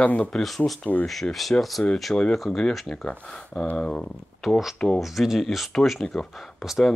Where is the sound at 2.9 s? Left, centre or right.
Centre.